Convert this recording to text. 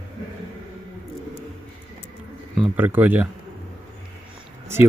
На прикладі.